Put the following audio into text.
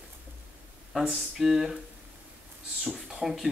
Inspire, souffle tranquillement.